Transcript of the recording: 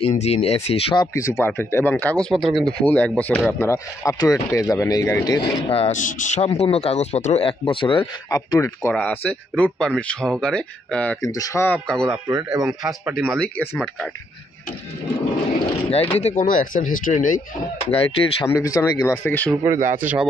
Engine, AC সব কিছু perfect এবং কাগজপত্র কিন্তু ফুল 1 বছরের আপনারা up to date পেয়ে যাবেন। এই গাড়িটির সম্পূর্ণ কাগজপত্র 1 বছরের up to date করা আছে, রুট পারমিট সহকারে কিন্তু সব কাগজ up to date এবং ফার্স্ট পার্টি মালিক, স্মার্ট কার্ড। গাড়িটিতে কোনো অ্যাক্সিডেন্ট হিস্টোরি নেই। গাড়িটির সামনে পিছনে গ্লাস থেকে শুরু করে যা আছে সব।